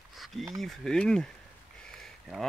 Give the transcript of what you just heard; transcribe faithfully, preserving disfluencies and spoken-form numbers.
Stiefeln. Ja.